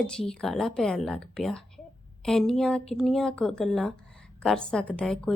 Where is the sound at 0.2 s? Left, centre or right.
Centre.